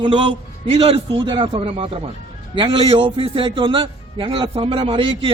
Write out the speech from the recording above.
കൊണ്ടുപോകും. ഇതൊരു സൂചനാ സമരം മാത്രമാണ്. ഞങ്ങൾ ഈ ഓഫീസിലേക്ക് വന്ന് ഞങ്ങളുടെ സമരം അറിയിക്കുക.